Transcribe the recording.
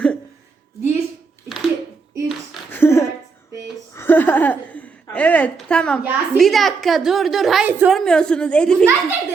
1, 2, 3, 4, 5, 6. Evet, tamam. Yasemin. Bir dakika, dur dur. Hayır, sormuyorsunuz. Elif'in Bunlar nerede?